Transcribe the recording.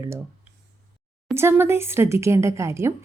അഞ്ചാമതായി ശ്രദ്ധിക്കേണ്ട കാര്യം,